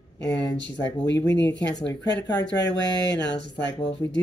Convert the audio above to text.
And she's like, well, we need to cancel your credit cards right away. And I was just like, well, if we do